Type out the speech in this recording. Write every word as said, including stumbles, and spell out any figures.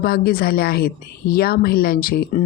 सहभागी झाल्या आहेत. या महिलांचे.